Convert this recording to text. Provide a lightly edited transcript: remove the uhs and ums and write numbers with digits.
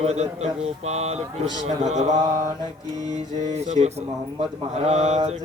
दत्त गोपाल कृष्ण भगवान की जय. शेख मोहम्मद महाराज.